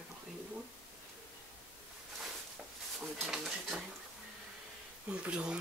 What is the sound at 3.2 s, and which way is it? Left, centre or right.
Speech, centre.